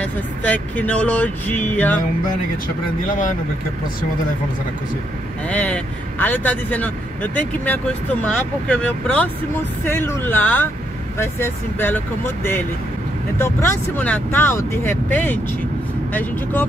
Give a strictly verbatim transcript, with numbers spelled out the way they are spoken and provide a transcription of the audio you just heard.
Essa tecnologia. È un bene che ci prendi la mano perché il prossimo telefono sarà così. É, aí ele tá dizendo, eu tenho que me acostumar porque o meu próximo celular vai ser assim belo como o dele. Então, próximo Natal, de repente, a gente compra.